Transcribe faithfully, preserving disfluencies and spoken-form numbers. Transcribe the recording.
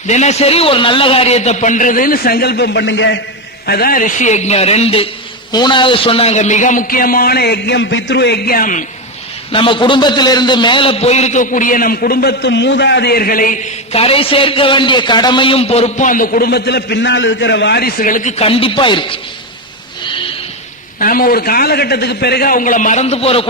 தினசரி ஒரு நல்ல காரியத்தை பண்றதுன்னு சங்கல்பம் பண்ணுங்க. அதான் ரிஷி யஜ்ஞம். ரெண்டு. மூணாவது சொன்னாங்க, மிக முக்கியமான யஜ்ஞம் பித்ரு யஜ்ஞம். நம்ம குடும்பத்திலிருந்து மேல போயிருக்கக்கூடிய நம் குடும்பத்து மூதாதையர்களை கரை சேர்க்க வேண்டிய கடமையும் பொறுப்பும் அந்த குடும்பத்துல பின்னால் இருக்கிற வாரிசுகளுக்கு கண்டிப்பா இருக்கு. நாம ஒரு காலகட்டத்துக்கு பிறகு அவங்கள மறந்து போற.